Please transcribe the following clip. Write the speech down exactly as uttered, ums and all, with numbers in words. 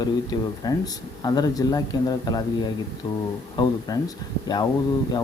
ಕರೆಯುತ್ತೇವೆ ಫ್ರೆಂಡ್ಸ್. ಅದರ ಜಿಲ್ಲಾ ಕೇಂದ್ರ ಕಲಾದಗಿಯಾಗಿತ್ತು. ಹೌದು ಫ್ರೆಂಡ್ಸ್, ಯಾವುದು ಯಾವ.